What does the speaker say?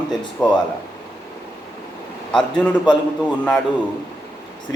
తెలుసుకోవాలి. అర్జునుడు పలుకుతూ ఉన్నాడు.